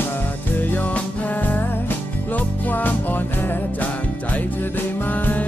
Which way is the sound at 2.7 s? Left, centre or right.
Left.